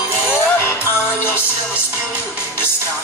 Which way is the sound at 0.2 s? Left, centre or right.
Left.